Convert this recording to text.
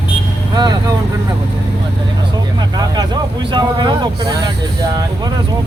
51 કરી નાખો. અશોકના કાકા છો, પૈસા વગર તો કરી નાખે. ઉભો રે, શોખ.